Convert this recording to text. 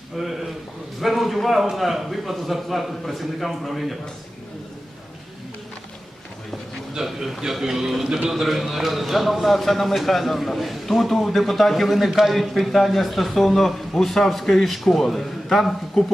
Звернути увагу на виплату зарплати працівникам управління праці. Так, дякую. Депутат районної ради. Шановна Оксана Михайловна, тут у депутатів виникають питання стосовно Гусавської школи. Там.